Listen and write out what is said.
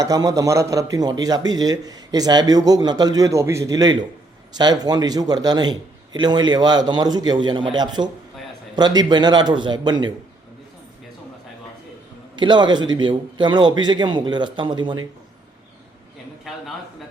શાખામાં તમારા તરફથી નોટિસ આપી છે. એ સાહેબ એવું કહું કે નકલ જોઈએ તો ઓફિસેથી લઈ લો. સાહેબ ફોન રિસીવ કરતા નહીં, એટલે હું એ લેવા આવ્યો. તમારું શું કહેવું છે એના માટે? આપશો? કયા સાહેબ? પ્રદીપભાઈના રાઠોડ સાહેબ બંને. બેસો, હમણાં સાહેબ આવશે. કેટલા વાગ્યા સુધી બેવું? તો એમણે ઓફિસે કેમ મોકલ્યો રસ્તામાંથી મને? એમને ખ્યાલ ના હોય. કદાચ.